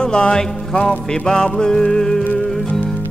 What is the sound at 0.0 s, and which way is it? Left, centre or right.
Music, left.